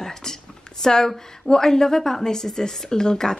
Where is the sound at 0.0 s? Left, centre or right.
Centre.